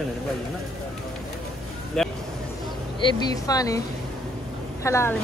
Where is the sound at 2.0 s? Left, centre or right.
Centre.